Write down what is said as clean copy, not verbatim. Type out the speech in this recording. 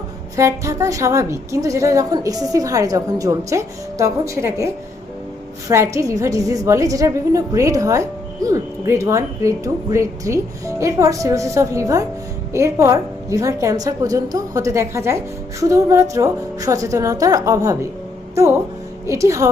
Fat থাকা স্বাভাবিক, কিন্তু যেটা যখন এক্সেসিভ হারে যখন জমছে তখন সেটাকে fatty liver disease বলে, যেটার বিভিন্ন গ্রেড হয়, grade 1, grade 2, grade 3, এরপর cirrhosis of liver, এরপর লিভার ক্যান্সার পর্যন্ত হতে দেখা যায় শুধুমাত্র সচেতনতার অভাবে। তো এটি হওয়া।